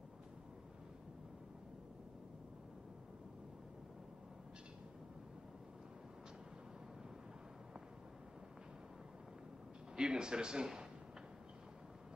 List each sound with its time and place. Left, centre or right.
9.9 s speech: centre